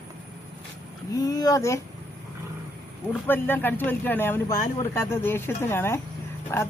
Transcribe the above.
അയ്യോ, അതെ, ഉടുപ്പെല്ലാം കടിച്ചു വലിക്കുകയാണേ. അവന് പാല് കൊടുക്കാത്ത ദേഷ്യത്തിനാണേ.